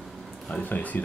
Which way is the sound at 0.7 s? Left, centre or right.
Left.